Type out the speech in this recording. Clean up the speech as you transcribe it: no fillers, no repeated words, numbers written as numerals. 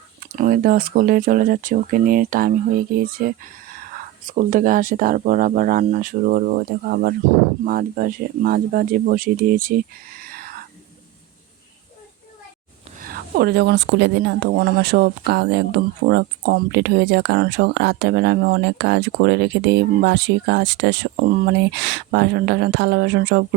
ওই স্কুলে চলে যাচ্ছে, ওকে নিয়ে টাইম হয়ে গিয়েছে। স্কুল থেকে আসে তারপর আবার রান্না শুরু করবো। দেখো আবার মাছ ভাজি বসিয়ে দিয়েছি। ওরা যখন স্কুলে দিই না তখন আমার সব কাজ একদম পুরো কমপ্লিট হয়ে যায়, কারণ সব রাত্রেবেলা আমি অনেক কাজ করে রেখে দিই, বাসি কাজটা মানে বাসন টাসন থালা বাসন সবগুলো।